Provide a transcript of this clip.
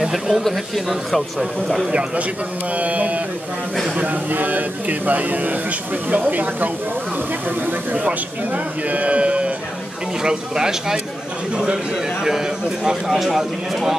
En daaronder heb je een groot sleepcontact. Ja, daar zit een, die kun je bij Fischer kun je kopen. Die passen in die grote draaischijf. Dan heb je of 8 aansluitingen of 12.